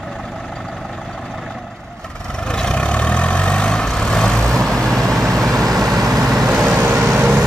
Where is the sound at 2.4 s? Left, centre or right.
Centre.